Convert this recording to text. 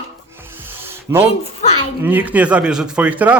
No, Więc fajnie. Nikt nie zabierze twoich traw.